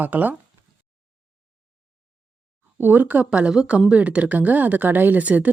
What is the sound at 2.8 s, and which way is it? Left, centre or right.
Speech, right.